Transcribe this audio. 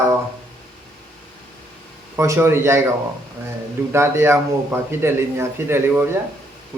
ဖော်ရှောတွေရိုက်ကပေါ့။ လူသားတစ်ယောက်မို့ ဘာဖြစ်တယ်လေ ညာဖြစ်တယ်လေပေါ့ဗျာ။